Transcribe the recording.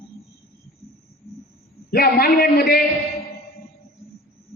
या मालवणमध्ये.